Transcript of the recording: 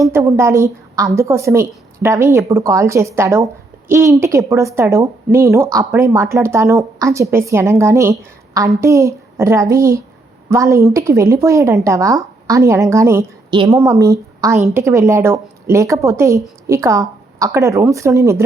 ఎంత ఉండాలి? అందుకోసమే రవి ఎప్పుడు కాల్ చేస్తాడో, ఈ ఇంటికి ఎప్పుడు వస్తాడో నేను అప్పుడే మాట్లాడతాను అని చెప్పేసి అనగానే, అంటే రవి వాళ్ళ ఇంటికి వెళ్ళిపోయాడంటావా అని అనగానే, ఏమో మమ్మీ ఆ ఇంటికి వెళ్ళాడో లేకపోతే ఇక అక్కడ రూమ్స్లోనే నిద్ర.